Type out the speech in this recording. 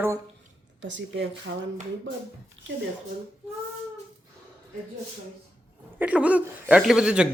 પછી ખાવાનું બંધ કે બેસવાનું? એટલું બધું, એટલી બધી જગ્યા.